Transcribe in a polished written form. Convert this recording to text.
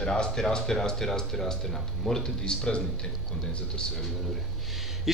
Raste, raste, raste, raste, raste napon. Morate da ispraznite kondenzator s vremena na vreme.